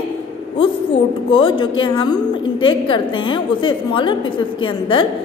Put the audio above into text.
उस फूड को जो कि हम इंटेक करते हैं उसे स्मॉलर पीसेस के अंदर।